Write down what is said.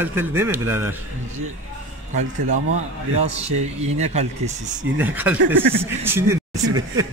Kaliteli değil mi birader? İnci kaliteli ama biraz şey, iğne kalitesiz. İğne kalitesiz. Çin iğnesi mi?